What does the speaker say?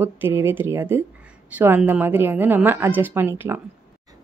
தெரியவே தெரியாது. ஸோ அந்த மாதிரி வந்து நம்ம அட்ஜஸ்ட் பண்ணிக்கலாம்.